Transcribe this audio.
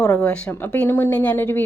പുറകുവശം. അപ്പോൾ ഇതിന് മുന്നേ ഞാനൊരു